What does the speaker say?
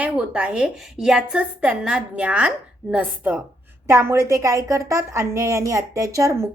होत आहे याचंच त्यांना ज्ञान नसतं. त्यामुळे ते काय करतात? अन्याय आणि अत्याचार.